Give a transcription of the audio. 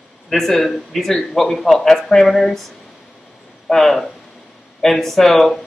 These are what we call S parameters. And so